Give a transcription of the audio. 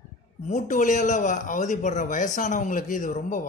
மூட்டு வலியால் அவதிப்படுற வயசானவங்களுக்கு இது ரொம்ப.